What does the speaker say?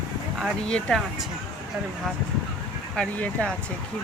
আর ইয়েটা আছে, আর ভাত আর ইয়েটা আছে কি।